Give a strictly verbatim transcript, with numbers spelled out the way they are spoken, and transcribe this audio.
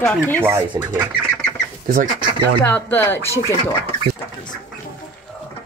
Duckies. Flies in here. There's like one. About the chicken door.